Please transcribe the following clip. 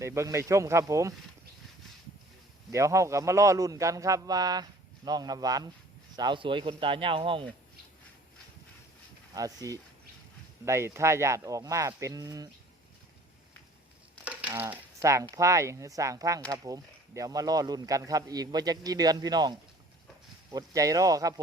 ได้เบิ่งได้ชมครับผม เดี๋ยวเฮากับมารอลุ้นกันครับว่าน้องน้ำหวานสาวสวยขนตาเง่าเฮา อาจสิ ได้ท่ายาดออกมาเป็น สร้างพายหรือสร้างพังครับผม เดี๋ยวมารอลุ้นกันครับ อีกบ่จักกี่เดือนพี่น้อง อดใจรอครับผม